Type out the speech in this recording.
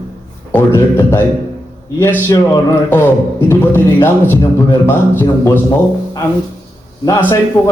Order that time? Yes, Your Honor. Oh, hindi mo tinignan kung sinong pumirma? Sinong boss mo? Ang na-assign po.